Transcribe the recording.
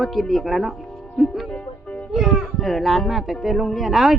กินอีกแล้วเนาะ เออ หลานมาตั้งแต่โรงเรียน เอา